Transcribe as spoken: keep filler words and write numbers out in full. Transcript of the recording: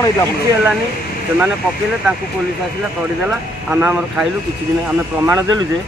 କିଛି ହେଲାନି। ସେମାନେ ପକେଇଲେ, ତାଙ୍କୁ ପୋଲିସ ଆସିଲା, ତଡ଼ିଦେଲା। ଆମେ ଆମର ଖାଇଲୁ, କିଛି ବି ନାହିଁ। ଆମେ ପ୍ରମାଣ ଦେଲୁ ଯେ।